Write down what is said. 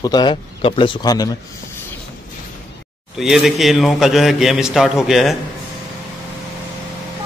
होता है कपड़े सुखाने में। तो ये देखिए इन लोगों का जो है गेम स्टार्ट हो गया है।